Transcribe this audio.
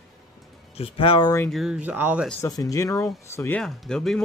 Just Power Rangers, all that stuff in general. So yeah, there'll be more.